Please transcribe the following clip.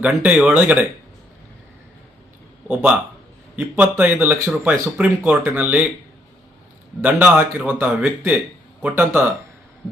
ಗಂಟೆಯೊಳಗಡೆ ಒಬ್ಬ 25 ಲಕ್ಷ ರೂಪಾಯಿ ಸುಪ್ರೀಂ ಕೋರ್ಟಿನಲ್ಲಿ ದಂಡ ಹಾಕಿರುವಂತಹ ವ್ಯಕ್ತಿ ಕೊಟ್ಟಂಥ.